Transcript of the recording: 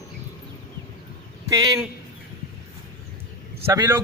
3, सभी लोग।